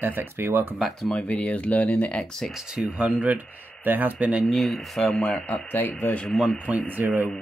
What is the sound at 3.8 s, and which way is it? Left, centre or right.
Speech, right.